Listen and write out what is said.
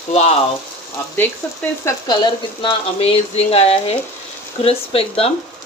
वाह, आप देख सकते हैं इसका कलर कितना अमेजिंग आया है, क्रिस्प एकदम।